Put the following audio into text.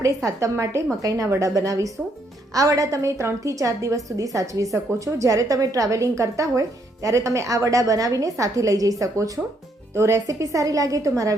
આપણે સાતમ માટે મકાઈના વડા બનાવીશું. આ વડા તમે 3થી 4 દિવસ સુધી સાચવી શકો છો. જ્યારે તમે ટ્રાવેલિંગ કરતા હોય ત્યારે તમે આ વડા બનાવીને સાથે લઈ જઈ શકો છો. તો રેસીપી સારી લાગે તો મારા